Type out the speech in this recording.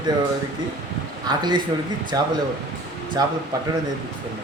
వాడికి ఆకలేసిన వాడికి చేపలు ఎవరు చేపలు పట్టడం నేర్పించుకున్నారు.